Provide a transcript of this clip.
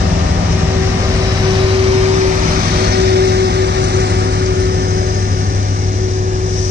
(no speech)